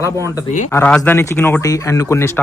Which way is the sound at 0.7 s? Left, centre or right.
Centre.